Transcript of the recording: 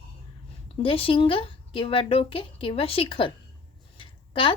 म्हणजे शिंग किंवा डोके किंवा शिखर. का?